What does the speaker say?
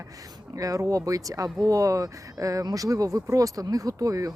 робить, або, можливо, ви просто не готові.